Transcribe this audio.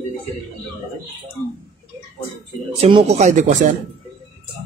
Si Muko kay di ko, sir.